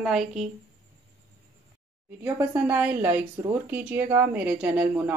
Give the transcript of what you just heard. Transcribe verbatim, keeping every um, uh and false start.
आएगी। वीडियो पसंद आए लाइक ज़रूर कीजिएगा। मेरे चैनल मोना।